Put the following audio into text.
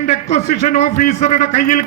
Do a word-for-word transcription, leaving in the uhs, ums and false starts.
Acquisition ഓഫീസറുടെ കയ്യിൽ.